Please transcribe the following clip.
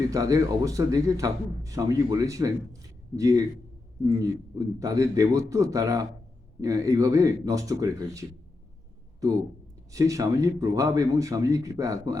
তাদের অবস্থা দেখে ঠাকুর স্বামীজি বলেছিলেন যে তাদের দেবত্ব তারা এইভাবে নষ্ট করে ফেলছে। তো সেই স্বামীজির প্রভাব এবং স্বামীজির কৃপা।